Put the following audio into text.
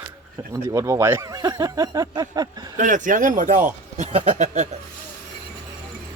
มันสิอดบ่ไหว เจ้าอยากเสียเงินบ่เจ้า